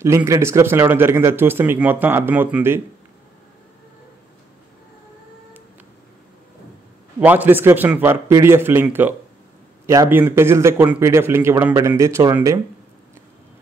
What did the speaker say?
లింక్ని డిస్క్రిప్షన్లో ఇవ్వడం జరిగింది. అది చూస్తే మీకు మొత్తం అర్థమవుతుంది. Watch description for PDF link 58 పేజీలతో కూడిన PDF link ఇవ్వడం పడింది, చూడండి.